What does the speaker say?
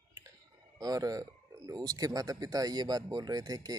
और उसके माता पिता ये बात बोल रहे थे कि।